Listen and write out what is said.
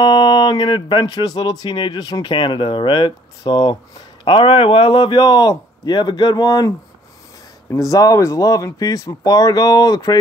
And adventurous little teenagers from Canada, right? So, all right, well, I love y'all. You have a good one. And as always, love and peace from Fargo, the crazy.